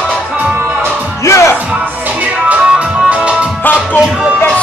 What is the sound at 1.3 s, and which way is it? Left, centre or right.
Music, left.